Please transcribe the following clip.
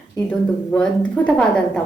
ಇದೊಂದು ಅದ್ಭುತವಾದಂಥ.